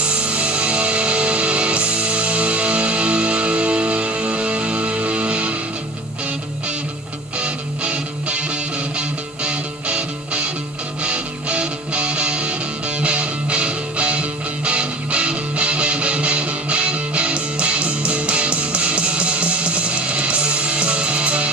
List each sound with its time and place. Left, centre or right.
0.0 s music: right
7.3 s music: right